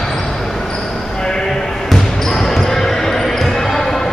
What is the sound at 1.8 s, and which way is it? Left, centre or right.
Basketball bounce, centre.